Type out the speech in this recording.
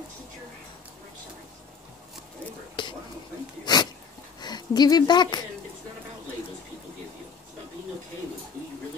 Give it back. And it's not about labels people give you. It's about being okay with who you really